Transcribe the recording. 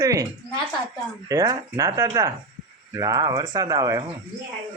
તમે? નાતા હતા. હે, નાતા હતા? લા, વરસાદ આવે હું.